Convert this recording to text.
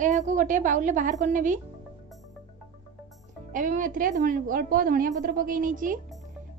ଏହାକୁ ଗୋଟିଏ ବାଉଲରେ ବାହାର କରିନେବି। ଏବେ ମୁଁ ଏଥିରେ ଅଳ୍ପ ଧନିଆ ପତ୍ର ପକାଇ ନେଇଛି।